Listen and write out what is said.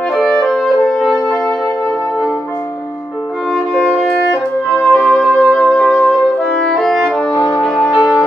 (no speech)